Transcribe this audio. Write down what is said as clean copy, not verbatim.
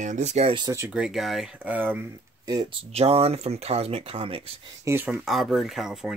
And this guy is such a great guy. It's John from Kozmic Comics. He's from Auburn, California.